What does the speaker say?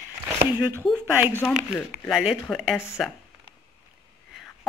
Si je trouve par exemple la lettre S.